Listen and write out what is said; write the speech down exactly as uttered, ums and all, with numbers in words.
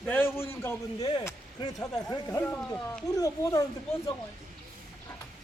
네 분인가 본데 그렇다다 그렇게 할망도 우리가 못하는데 뭔 상관이야.